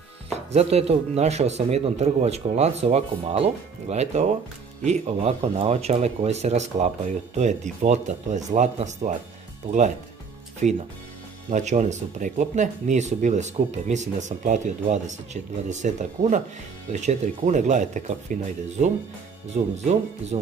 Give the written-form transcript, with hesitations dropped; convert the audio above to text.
Zato eto, našao sam u jednom trgovačkom lancu ovako malo, gledajte ovo, i ovako naočale koje se rasklapaju. To je divota, to je zlatna stvar. Pogledajte, fino. Znači one su preklopne, nisu bile skupe, mislim da sam platio 20 kuna, 24 kune, gledajte kako fino ide zoom, zoom, zoom, zoom.